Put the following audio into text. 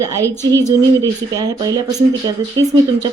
आईची ही जुनी रेसिपी आहे, पहिल्यापासून ती करते, तीच मी तुमच्या.